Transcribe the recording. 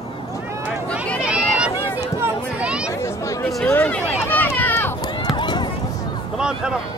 Come on, Emma.